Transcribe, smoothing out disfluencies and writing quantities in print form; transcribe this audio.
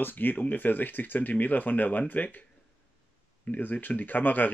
Geht ungefähr 60 cm von der Wand weg. Und ihr seht schon, die Kamera